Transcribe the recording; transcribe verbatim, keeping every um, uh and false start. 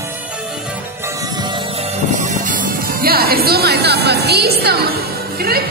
Jā, es domāju tā pa īstam.